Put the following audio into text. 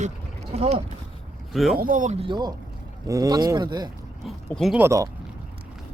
차가 그래요? 어마어마하게 밀려. 오. 박스 가는데. 어, 궁금하다.